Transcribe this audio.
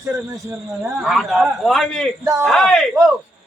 அட பாவி. ஏய். ஓ.